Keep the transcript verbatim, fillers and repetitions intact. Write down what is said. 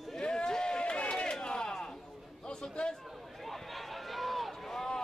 ¡No soltés!